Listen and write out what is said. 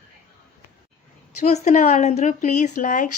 చూస్తున్న వాళ్ళందరూ please like.